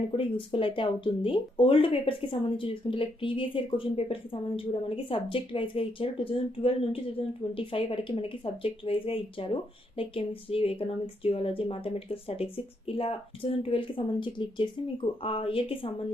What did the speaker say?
కూడా యూస్ఫుల్ అయితే అవుతుంది. ఓల్డ్ పేపర్స్కి సంబంధించి చూసుకుంటే, like previous year question పేపర్స్కి సంబంధించి కూడా మనకి సబ్జెక్ట్ వైజ్గా ఇచ్చారు. 2012 నుంచి 2025 వరకు మనకి సబ్జెక్ట్ వైజ్గా ఇచ్చారు. Like chemistry, economics, geology, mathematical statistics. ఇలా 2012కి సంబంధించి క్లిక్ చేస్తే మీకు ఆ ఇయర్కి సంబంధించి.